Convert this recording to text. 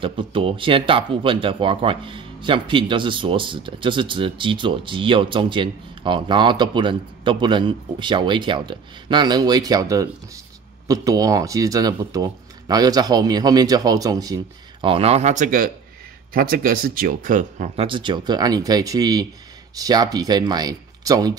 的不多。现在大部分的滑块像 pin 都是锁死的，就是指极左、极右、中间哦，然后都不能小微调的。那能微调的不多哦，其实真的不多。然后又在后面，后面就后重心哦。然后它这个是9克哦，它是9克啊，你可以去虾皮可以买重一。